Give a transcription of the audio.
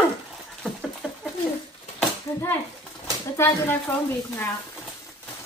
Okay, let's add in our corned beef now.